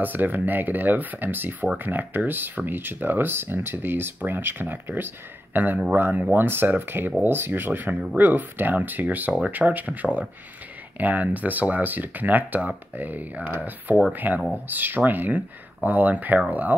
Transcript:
Positive and negative MC4 connectors from each of those into these branch connectors, and then run one set of cables, usually from your roof, down to your solar charge controller. And this allows you to connect up a four-panel string all in parallel.